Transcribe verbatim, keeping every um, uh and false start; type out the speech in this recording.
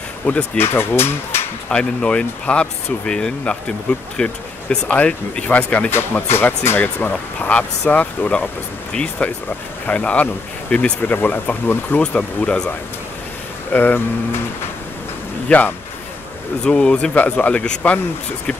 Und es geht darum, einen neuen Papst zu wählen nach dem Rücktritt des Alten. Ich weiß gar nicht, ob man zu Ratzinger jetzt immer noch Papst sagt oder ob es ein Priester ist oder keine Ahnung. Demnächst wird er wohl einfach nur ein Klosterbruder sein. Ähm, ja, so sind wir also alle gespannt. Es gibt